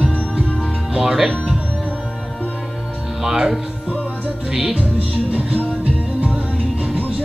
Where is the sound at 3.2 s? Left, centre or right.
Centre.